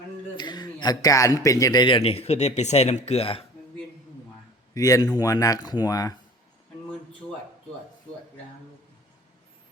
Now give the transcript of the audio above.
มันเลือดมันเหนียว อาการเป็นจั่งใดเดี๋ยวนี้ คือได้ไปใส่น้ำเกลือ มันเวียนหัว เวียนหัวหนักหัว มันมึนชวดจวดจวดแล้วลูก